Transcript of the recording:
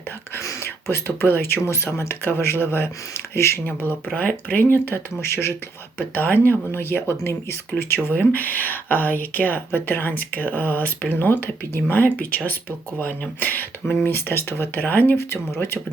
Так поступила і чому саме таке важливе рішення було прийнято, тому що житлове питання, воно є одним із ключовим, яке ветеранська спільнота підіймає під час спілкування. Тому Міністерство ветеранів в цьому році буде.